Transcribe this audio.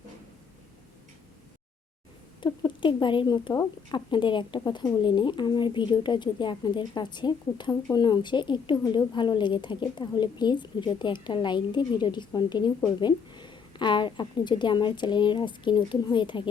তো প্রত্যেকবারের মতো আপনাদের একটা কথা বলে নেই, আমার ভিডিওটা যদি আপনাদের কাছে কোথাও কোনো অংশে একটু হলেও ভালো লেগে থাকে তাহলে প্লিজ ভিডিওতে একটা লাইক দিয়ে ভিডিওটি কন্টিনিউ করবেন। আর আপনি যদি আমার চ্যানেলের আজকে নতুন হয়ে থাকেন।